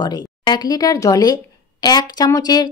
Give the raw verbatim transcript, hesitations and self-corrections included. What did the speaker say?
করে। এক লিটার জলে এক চামচের।